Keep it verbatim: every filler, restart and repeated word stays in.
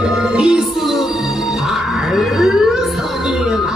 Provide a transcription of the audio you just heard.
已是二十年。